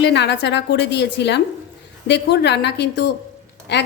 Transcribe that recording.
নাড়াচাড়া করে দিয়েছিলাম। দেখুন রান্না কিন্তু।